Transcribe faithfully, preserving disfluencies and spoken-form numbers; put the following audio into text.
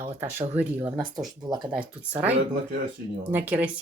Ота, що горіла. В нас теж була, коли тут сарай На керосині. На керосині.